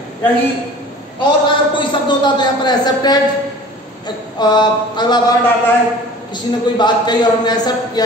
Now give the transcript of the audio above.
यानी और अगर कोई शब्द होता तो यहाँ पर एक्सेप्टेड अगला वर्ड आता है, किसी ने कोई बात कही और हमने एक्सेप्ट किया।